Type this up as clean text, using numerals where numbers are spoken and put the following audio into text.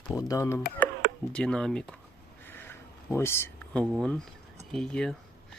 По даному динаміку. Ось вон є.